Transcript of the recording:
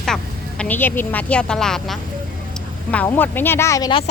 ตอกวันนี้ยายพินมาเที่ยวตลาดนะ เหมาหมดไหมเนี่ยได้ไปแล้ว